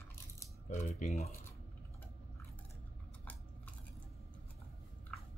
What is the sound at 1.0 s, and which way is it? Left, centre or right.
Speech, left.